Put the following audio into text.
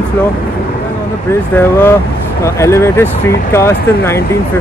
Floor. And on the bridge there were elevated streetcars till 1950.